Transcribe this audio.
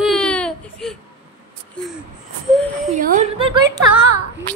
यार उधर कोई था।